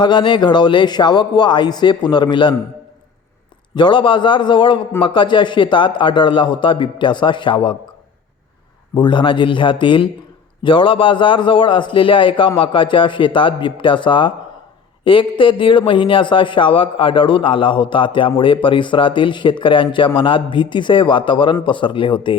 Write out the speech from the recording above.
विभागाने घडवले शावक व आईचे पुनर्मिलन. जवळा बाजारजवळ मकाच्या शेतात आढळला होता बिबट्याचा शावक. बुलढाणा जिल्ह्यातील जवळा बाजारजवळ असलेल्या एका मकाच्या शेतात बिबट्याचा 1 ते 1.5 महिन्याचा शावक आढळून आला होता. त्यामुळे परिसरातील शेतकऱ्यांच्या मनात भीतीचे वातावरण पसरले होते.